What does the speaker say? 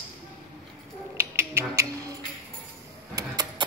Nào.